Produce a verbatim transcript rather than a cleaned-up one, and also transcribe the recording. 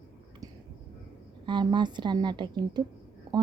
আর মাছ রান্নাটা কিন্তু।